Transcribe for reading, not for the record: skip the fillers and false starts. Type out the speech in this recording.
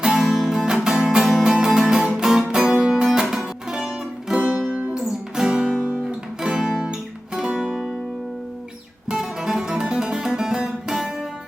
(no speech)